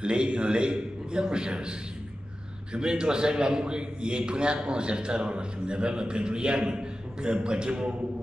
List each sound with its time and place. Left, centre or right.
0.0 s a man's voice: centre